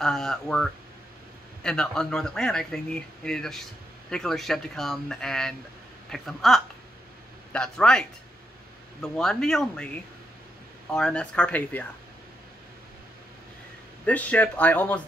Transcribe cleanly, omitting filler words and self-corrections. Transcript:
were on North Atlantic, they needed a particular ship to come and pick them up. That's right. The one, the only, RMS Carpathia. This ship, I almost